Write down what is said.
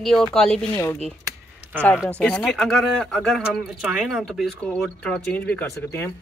और काली भी नहीं होगी साइडों से, है ना? अगर हम चाहें ना तो फिर इसको और थोड़ा चेंज भी कर सकते हैं।